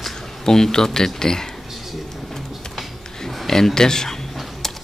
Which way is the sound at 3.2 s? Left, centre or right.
Centre.